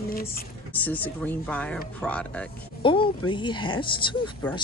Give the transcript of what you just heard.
This is a Greenbrier product. Oral-B has toothbrushes.